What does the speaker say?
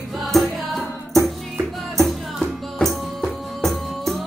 Shivaya, Shiva Shambho.